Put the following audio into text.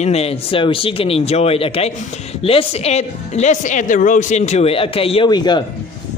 In there so she can enjoy it. Okay, let's add the rose into it. Okay, here we go.